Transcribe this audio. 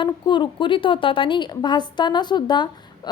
कुरकुरीत होतात आणि भाजताना सुद्धा.